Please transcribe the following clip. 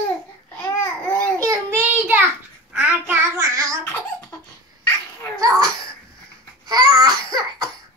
You made.